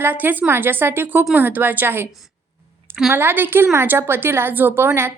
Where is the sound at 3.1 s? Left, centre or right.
Right.